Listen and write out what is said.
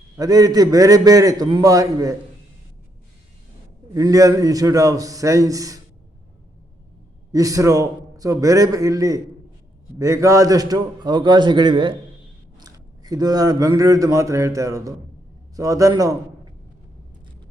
ಅದೇ ರೀತಿ ಬೇರೆ ಬೇರೆ ತುಂಬ ಇವೆ. Indian Institute of Science, ISRO. So ಬೇರೆ ಇಲ್ಲಿ ಬೇಕಾದಷ್ಟು ಅವಕಾಶಗಳಿವೆ. ಇದು ನಾನು ಬೆಂಗಳೂರಿದ್ದು ಮಾತ್ರ ಹೇಳ್ತಾ ಇರೋದು. ಸೊ ಅದನ್ನು.